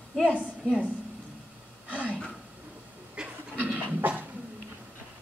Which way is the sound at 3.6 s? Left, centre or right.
Right.